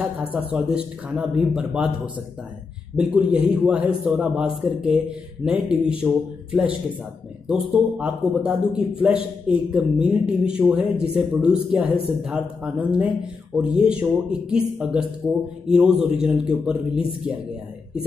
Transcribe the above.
खासा स्वादिष्ट खाना भी बर्बाद हो सकता है। बिल्कुल यही हुआ है स्वरा भास्कर के नए TV show flash के साथ में। दोस्तों आपको बता दूं कि फ्लैश एक mini TV show है जिसे प्रोड्यूस किया है सिद्धार्थ आनंद ने और ये शो 21 अगस्त को इरोज ओरिजिनल के ऊपर रिलीज किया गया है। इसे